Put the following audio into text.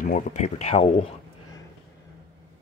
More of a paper towel.